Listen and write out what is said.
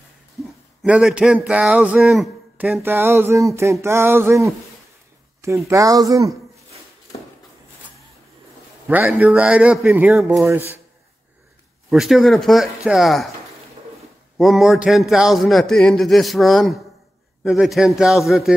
Another 10,000, 10,000, 10,000, 10,000. Right and right up in here, boys. We're still going to put one more 10,000 at the end of this run. Another 10,000 at the